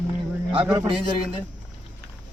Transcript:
ఆపినప్పుడు ఏం జరిగింది?